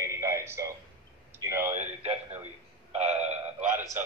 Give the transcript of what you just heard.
Night. So, you know, it definitely a lot of tough.